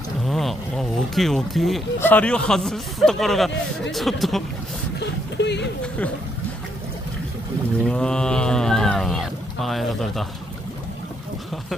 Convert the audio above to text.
ああ、大きい大きい。針を外すところがちょっと。うわー。ああ、やだ、取れた。